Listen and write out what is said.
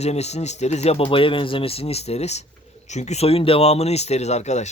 Benzemesini isteriz ya babaya benzemesini isteriz. Çünkü soyun devamını isteriz arkadaşlar.